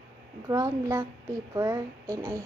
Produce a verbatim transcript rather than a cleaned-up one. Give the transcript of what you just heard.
Ground black pepper, and I